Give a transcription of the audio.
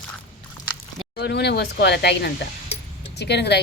నూనె పోసుకోవాలి తగినంత, చికెన్కి.